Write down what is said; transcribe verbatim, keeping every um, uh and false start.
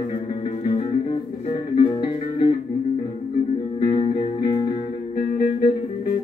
(no speech)